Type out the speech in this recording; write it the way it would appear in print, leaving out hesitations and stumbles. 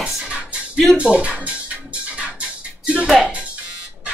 Beautiful. To the back.